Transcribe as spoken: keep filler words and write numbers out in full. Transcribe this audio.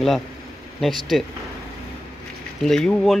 Next இந்த you one.